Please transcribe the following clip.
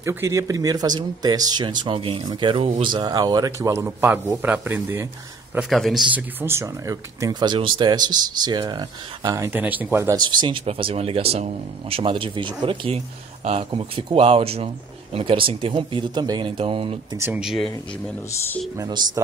Eu queria primeiro fazer um teste antes com alguém. Eu não quero usar a hora que o aluno pagou para aprender para ficar vendo se isso aqui funciona. Eu tenho que fazer uns testes, se a internet tem qualidade suficiente para fazer uma ligação, uma chamada de vídeo por aqui, como que fica o áudio. Eu não quero ser interrompido também, né? Então tem que ser um dia de menos.